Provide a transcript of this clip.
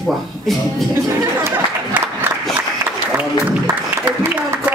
Toi. Et puis encore.